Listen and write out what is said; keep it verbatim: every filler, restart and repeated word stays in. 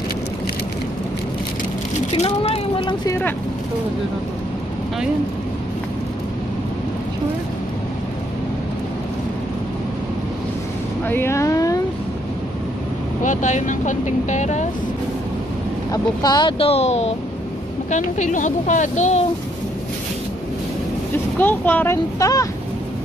Tingnan ko nga yung walang sira. Ito, dyan na to. Ayan. Sure. Ayan. Kuha tayo ng konting peras. Avocado. Magkano kilong avocado? Diyos ko, forty.